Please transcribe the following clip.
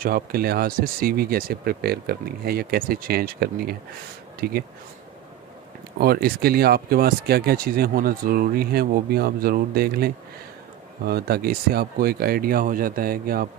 Job के लिहाज से सीवी कैसे प्रिपेयर करनी है या कैसे चेंज करनी है, ठीक है। और इसके लिए आपके पास क्या क्या चीज़ें होना ज़रूरी हैं, वो भी आप ज़रूर देख लें, ताकि इससे आपको एक आइडिया हो जाता है कि आप।